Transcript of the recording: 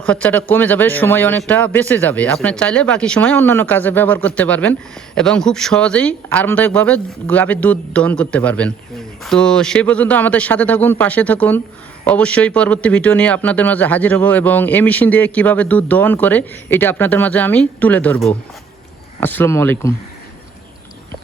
খরচাটা কমে যাবে, সময় অনেকটা বেঁচে যাবে। আপনি চাইলে বাকি সময় অন্যান্য কাজে ব্যবহার করতে পারবেন এবং খুব সহজেই আরামদায়কভাবে গাভীর দুধ দহন করতে পারবেন। তো সেই পর্যন্ত আমাদের সাথে থাকুন, পাশে থাকুন। অবশ্যই পরবর্তী ভিডিও নিয়ে আপনাদের মাঝে হাজির হব এবং এই মেশিন দিয়ে কিভাবে দুধ দহন করে এটা আপনাদের মাঝে আমি তুলে ধরবো। আসসালামু আলাইকুম।